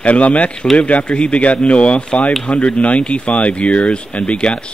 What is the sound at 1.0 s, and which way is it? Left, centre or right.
A man's voice, left.